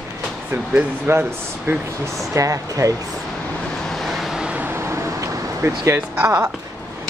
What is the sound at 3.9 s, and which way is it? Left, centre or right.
Vehicle, centre.